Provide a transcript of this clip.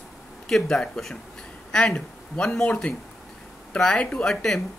Skip that question. And one more thing, try to attempt.